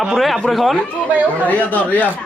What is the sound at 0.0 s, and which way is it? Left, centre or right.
Speech, centre.